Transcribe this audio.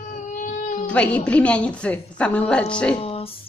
Твоей племянницы, самой младшей.